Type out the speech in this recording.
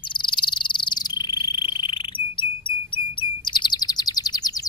(no speech)